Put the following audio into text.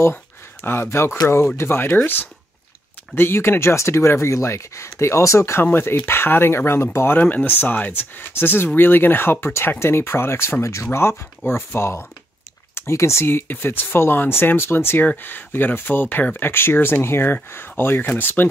Velcro dividers that you can adjust to do whatever you like. They also come with a padding around the bottom and the sides. So this is really going to help protect any products from a drop or a fall. You can see if it's full on SAM splints here, we got a full pair of X shears in here, all your kind of splint.